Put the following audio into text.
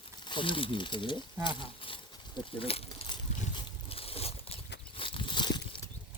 पक्की घे सगळे. हा हा. कच्चे.